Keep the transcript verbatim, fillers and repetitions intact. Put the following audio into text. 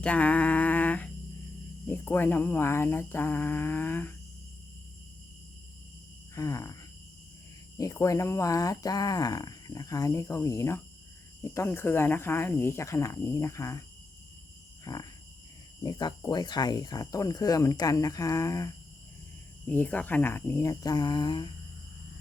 จ้า นี่กล้วยน้ำว้านะจ้า ค่ะ นี่กล้วยน้ำว้าจ้านะคะ นี่ก็หวีเนาะ นี่ต้นเครือนะคะ หวีจะขนาดนี้นะคะ ค่ะ นี่ก็กล้วยไข่ค่ะ ต้นเครือเหมือนกันนะคะ หวีก็ขนาดนี้นะจ้า